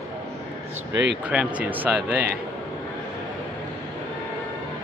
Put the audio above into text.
It's very cramped inside there.